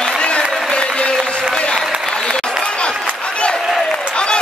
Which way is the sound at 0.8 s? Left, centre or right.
Left.